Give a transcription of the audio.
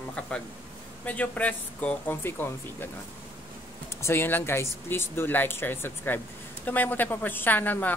Makapag medyo presko, comfy-comfy, gano'n. So yun lang guys, please do like, share, and subscribe to my multipurpose channel, mga.